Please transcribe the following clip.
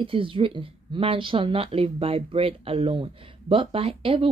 It is written, man shall not live by bread alone, but by every